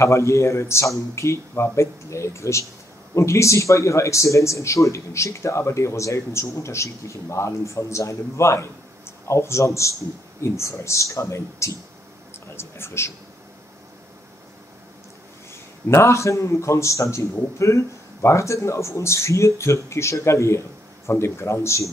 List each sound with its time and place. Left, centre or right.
0.0 s a man's voice: left
15.9 s a man's voice: left